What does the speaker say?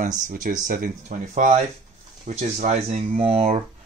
Which is 725, which is rising more.